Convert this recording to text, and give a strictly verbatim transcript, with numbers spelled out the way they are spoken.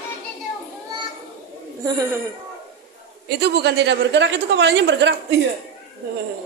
Itu bukan tidak bergerak, itu kepalanya bergerak. Iya.